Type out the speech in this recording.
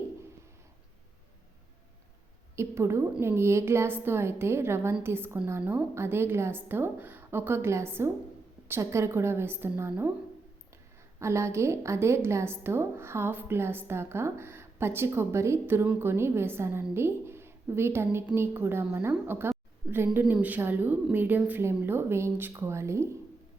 ఇప్పుడు నేను ఏ గ్లాస్తో అయితే రవ్వను తీసుకున్నానో అదే గ్లాస్తో ఒక గ్లాసు చక్కెర కూడా వేస్తున్నాను. అలాగే అదే గ్లాస్తో హాఫ్ గ్లాస్ దాకా పచ్చి కొబ్బరి తురుముకొని వేసానండి. వీటన్నిటినీ కూడా మనం ఒక 2 నిమిషాలు మీడియం ఫ్లేమ్లో వేయించుకోవాలి.